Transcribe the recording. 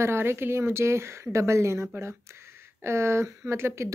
गरारे के लिए मुझे डबल लेना पड़ा, मतलब कि।